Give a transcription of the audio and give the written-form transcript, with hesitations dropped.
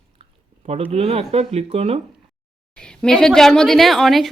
Photo তুলে না, একটা ক্লিক করে নাও। মেশোর জন্মদিনে অনেক।